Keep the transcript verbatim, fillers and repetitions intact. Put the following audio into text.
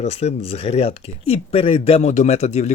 Рослин з грядки. І перейдемо до методів.